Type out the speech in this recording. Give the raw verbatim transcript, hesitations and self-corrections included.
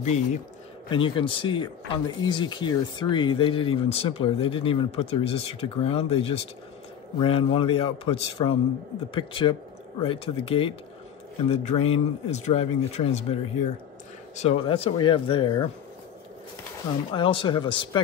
B. And you can see on the EasyKeyer three, they did even simpler. They didn't even put the resistor to ground. They just ran one of the outputs from the P I C chip right to the gate, and the drain is driving the transmitter here. So that's what we have there. Um, I also have a spec.